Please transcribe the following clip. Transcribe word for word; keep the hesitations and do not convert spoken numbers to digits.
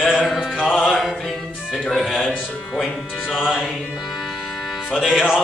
Of carving figureheads of quaint design, for they all.